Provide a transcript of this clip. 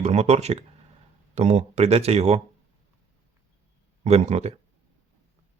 Вібромоторчик, тому прийдеться його вимкнути.